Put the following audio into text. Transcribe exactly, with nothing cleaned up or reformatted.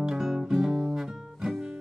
(no speech)